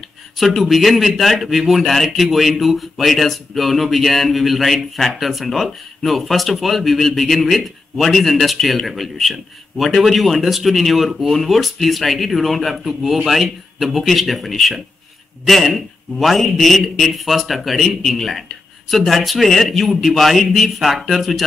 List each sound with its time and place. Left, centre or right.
0.4 s speech: centre